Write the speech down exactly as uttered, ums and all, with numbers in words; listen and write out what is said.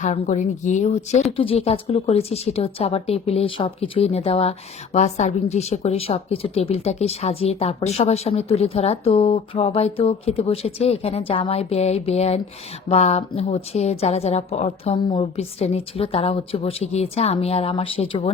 ধারণ করে গিয়ে হচ্ছে একটু যে কাজগুলো করেছি সেটা হচ্ছে আবার টেবিলে সব কিছু এনে দেওয়া বা সার্ভিং ডিশে করে সব কিছু টেবিলটাকে সাজিয়ে তারপরে সবার সামনে তুলে ধরা। তো সবাই তো খেতে বসেছে, এখানে জামাই, বেয়াই, বেয়ান বা হচ্ছে যারা যারা প্রথম মুরব্বী শ্রেণী ছিল তারা হচ্ছে বসে গিয়েছে। আমি আর আমার সেজো বোন।